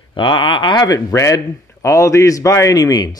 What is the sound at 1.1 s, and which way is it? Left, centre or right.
A man's voice, left.